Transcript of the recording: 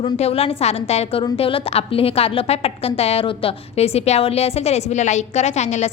ठेवलं आणि सारण तयार करून ठेवलं तर आपले हे कारलं फ्राय पटकन तयार होतं. रेसिपी आवडली असेल तर रेसिपीला लाईक करा, चॅनलला.